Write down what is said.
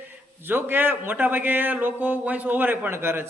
જો કે મોટાભાગે લોકો વોઇસ ઓવરે પણ કરે છે.